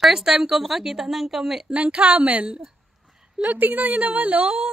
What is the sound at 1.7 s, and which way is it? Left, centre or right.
Speech, right.